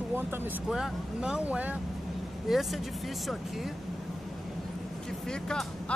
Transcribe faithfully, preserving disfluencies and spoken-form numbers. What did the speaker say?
O One Times Square não é esse edifício aqui que fica.